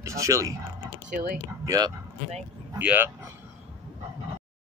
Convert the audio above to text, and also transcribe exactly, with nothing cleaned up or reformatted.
It's chili. Chili? Yep. Thank you. Yep.